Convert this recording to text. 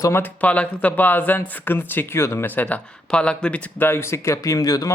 Otomatik parlaklıkta bazen sıkıntı çekiyordum mesela. Parlaklığı bir tık daha yüksek yapayım diyordum.